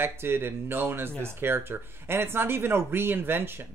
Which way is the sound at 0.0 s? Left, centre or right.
Right.